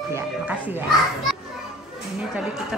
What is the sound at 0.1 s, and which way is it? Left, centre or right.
Speech, centre.